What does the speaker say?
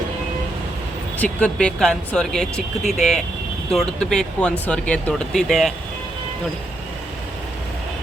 ಚಿಕ್ಕದು ಬೇಕಾ ಅನ್ಸೋರ್ಗೆ ಚಿಕ್ಕದಿದೆ, ದೊಡ್ಡದು ಬೇಕು ಅನ್ಸೋರ್ಗೆ ದೊಡ್ಡದಿದೆ ನೋಡಿ.